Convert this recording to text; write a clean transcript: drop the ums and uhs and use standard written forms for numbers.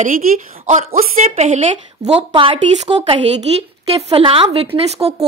करेगी और उससे पहले वो पार्टीज को कहेगी कि फलां विटनेस को।